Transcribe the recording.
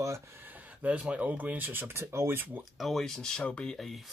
There's my Olgreens, which are always, always and shall be a